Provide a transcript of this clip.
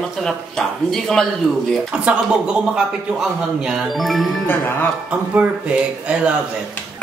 Masarap siya. Hindi ka malulugi. At saka bongga, kumakapit yung anghang niya. Sarap. Ang perfect. I love it.